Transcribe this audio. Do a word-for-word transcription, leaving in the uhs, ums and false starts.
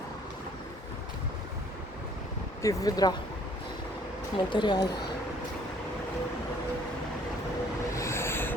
Пів відра матеріалу.